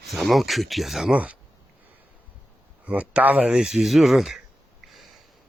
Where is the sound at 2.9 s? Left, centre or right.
Centre.